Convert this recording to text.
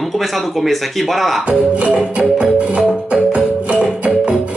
Vamos começar do começo aqui, bora lá!